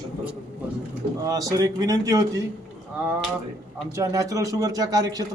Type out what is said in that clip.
Sir, एक विनंती होती. आमच्या नॅचरल शुगरच्या कार्यक्षेत्रात.